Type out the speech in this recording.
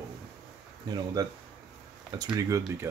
You know, that's really good because